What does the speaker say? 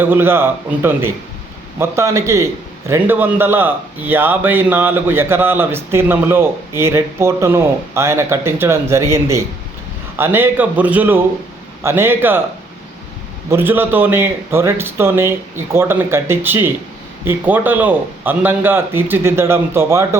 అడుగులుగా ఉంటుంది. మొత్తానికి 254 ఎకరాల విస్తీర్ణంలో ఈ రెడ్ ఫోర్టును ఆయన కట్టించడం జరిగింది. అనేక బుర్జులతోని టొరెట్స్తోని ఈ కోటను కట్టించి ఈ కోటలో అందంగా తీర్చిదిద్దడంతో పాటు.